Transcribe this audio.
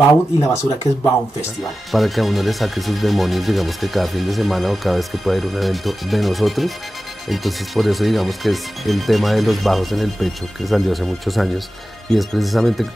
Baum y la basura que es Baum Festival. Para que a uno le saque sus demonios, digamos que cada fin de semana o cada vez que pueda ir a un evento de nosotros. Entonces por eso digamos que es el tema de los bajos en el pecho que salió hace muchos años y es precisamente.